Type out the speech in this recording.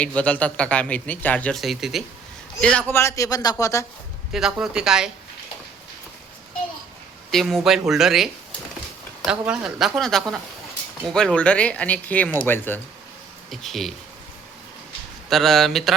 बदलतात का काय माहीत नाही. चार्जर सहित ते. ते दाखव बाळा, ते पण दाखव आता. ते दाखव, ते काय? ते मोबाईल होल्डर आहे. दाखव बाळा, दाखव ना, दाखव ना. मोबाईल होल्डर आहे आणि एक हे मोबाईलचं एक हे. तर मित्रा.